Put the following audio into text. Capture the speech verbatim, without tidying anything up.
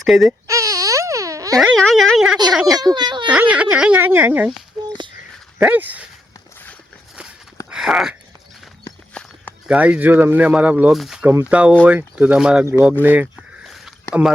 કહી દે. ગાઈસ, હા ગાઈસ, જો તમને અમારા બ્લોગ ગમતા હોય તો તમારા બ્લોગને અમારા.